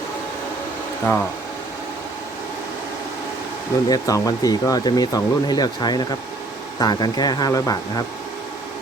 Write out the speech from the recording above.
ก็ รุ่น S 2004ก็จะมี 2 รุ่นให้เลือกใช้นะครับ ต่างกันแค่ 500 บาทนะครับ